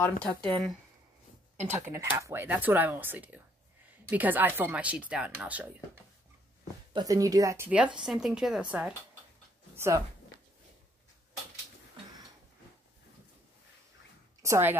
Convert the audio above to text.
Bottom tucked in and tuck it in halfway. That's what I mostly do because I fold my sheets down, and I'll show you. But then you do that to the other, same thing to the other side. So, sorry, I got